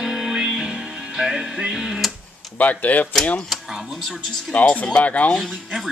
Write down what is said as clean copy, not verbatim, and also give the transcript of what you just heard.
Back to FM. Problems or just getting off and back on.